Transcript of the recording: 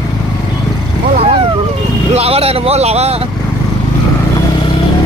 Mo lama. Lama dai mo lama.